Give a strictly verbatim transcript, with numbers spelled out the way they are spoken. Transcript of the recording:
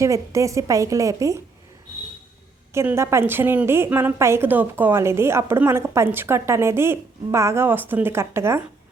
ఎత్తేసి పైకి లేపి కింద పంచ నుండి మనం పైకి దోపుకోవాలి ఇది. అప్పుడు మనకు పంచు కట్టు అనేది బాగా వస్తుంది కరెక్ట్గా.